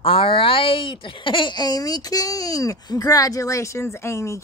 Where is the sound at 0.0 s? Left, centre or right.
Left.